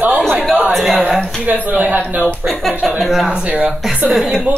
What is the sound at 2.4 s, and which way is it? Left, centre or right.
Speech, centre.